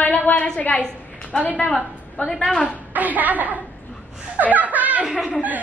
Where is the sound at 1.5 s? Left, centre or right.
Centre.